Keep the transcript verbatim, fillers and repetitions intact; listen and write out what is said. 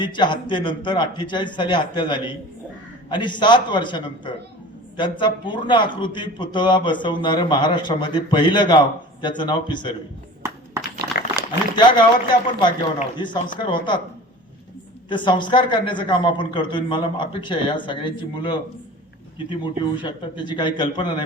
गांधीच्या हत्येनंतर अठ्ठेचाळीस साली हत्या झाली आणि सात वर्षानंतर त्यांचा पूर्ण आकृती पुतळा बसवणारं महाराष्ट्रामध्ये पहिलं गाव, त्याचं नाव पिसर्वे. आणि त्या गावातले आपण भाग्यवान आहोत. हे संस्कार होतात, ते संस्कार करण्याचं काम आपण करतोय. आणि मला अपेक्षा आहे, या सगळ्यांची मुलं किती मोठी होऊ शकतात त्याची काही कल्पना नाही.